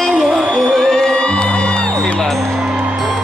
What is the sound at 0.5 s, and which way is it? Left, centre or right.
Music, centre.